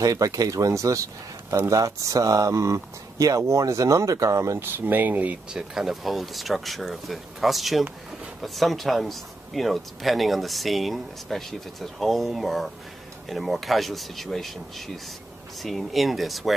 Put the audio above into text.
Played by Kate Winslet, and that's, worn as an undergarment mainly to kind of hold the structure of the costume, but sometimes, you know, depending on the scene, especially if it's at home or in a more casual situation, she's seen in this,